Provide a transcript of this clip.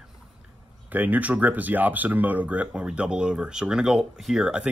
Okay, neutral grip is the opposite of Motogrip, where we double over. So we're gonna go here.